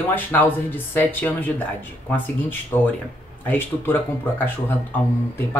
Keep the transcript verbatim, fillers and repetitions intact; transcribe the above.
Uma Schnauzer de sete anos de idade, com a seguinte história. A ex-tutora comprou a cachorra há um tempo.